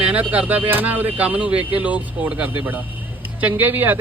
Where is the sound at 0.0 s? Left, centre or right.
Right.